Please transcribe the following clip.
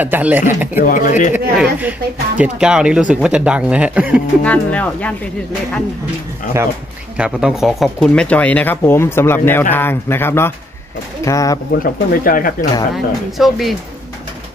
อาจารย์แหล่ ระวังเลยดิ 79 นี้รู้สึกว่าจะดังนะฮะ นั่นแล้วย่านไปถึงเลขอัน ครับ ครับ ก็ต้องขอขอบคุณแม่จอยนะครับผม สำหรับแนวทางนะครับเนาะ ครับ ขอบคุณ ขอบคุณแม่จอยครับพี่น้องครับ โชคดี